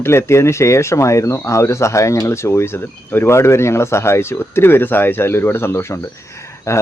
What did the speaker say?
എത്തിയതിന് ശേഷമായിരുന്നു ആ ഒരു സഹായം ഞങ്ങൾ ചോദിച്ചത്. ഒരുപാട് പേര് ഞങ്ങളെ സഹായിച്ചു, ഒത്തിരി പേര് സഹായിച്ചു. അതിലൊരുപാട് സന്തോഷമുണ്ട്.